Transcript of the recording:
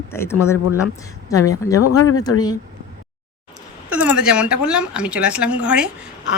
তাই তোমাদের বললাম যে আমি এখন যাবো ঘরের ভেতরে। তো তোমাদের যেমনটা বললাম, আমি চলে আসলাম ঘরে।